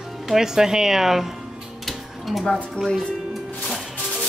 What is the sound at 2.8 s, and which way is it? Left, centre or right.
Speech, left.